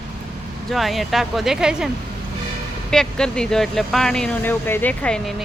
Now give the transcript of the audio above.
જો અહીંયા ટાંકો દેખાય છે ને, પેક કરી દીધો એટલે પાણીનું ને એવું કંઈ દેખાય નહીં.